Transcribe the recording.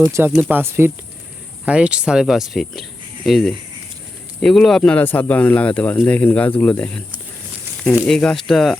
হচ্ছে আপনি 5 fit, highest 5.5 fit. এই যে এগুলো আপনারা ছাদ বাগানে লাগাতে পারেন। দেখেন গাছগুলো দেখেন, এই গাছটা।